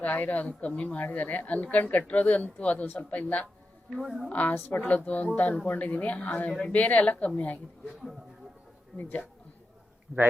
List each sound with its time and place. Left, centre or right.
0.0 s speech: left
4.0 s a woman's voice: centre
4.3 s speech: left
9.0 s speech: left